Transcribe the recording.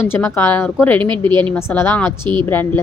கொஞ்சமாக காரம் இருக்கும். ரெடிமேட் பிரியாணி மசாலா தான் ஆச்சி பிராண்டில்.